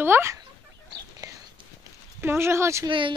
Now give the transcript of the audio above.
Może chodźmy.